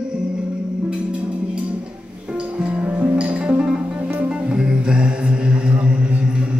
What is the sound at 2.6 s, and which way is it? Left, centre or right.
Music, right.